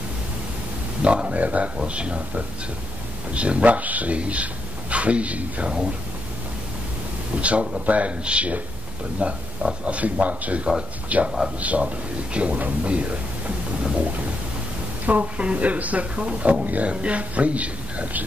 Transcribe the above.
Nightmare that was, you know, but it was in rough seas, freezing cold. We were told to abandon ship, but no, I think one or two guys did jump over the side, but they killed them immediately in the water. Oh, from it was so cold. Oh yeah, freezing, absolutely.